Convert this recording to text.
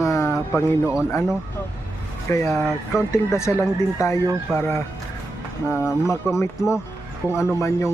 Panginoon, ano? Kaya kaunting dasal lang din tayo para makamit mo kung ano man yung